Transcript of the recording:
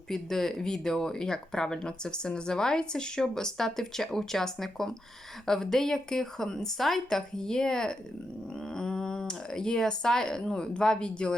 Під відео, як правильно це все називається, щоб стати учасником. В деяких сайтах є, ну, два відділи.